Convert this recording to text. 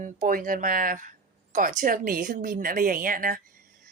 โปรยเงินมา เกาะเชือกหนีเครื่องบินอะไรอย่างเงี้ยนะ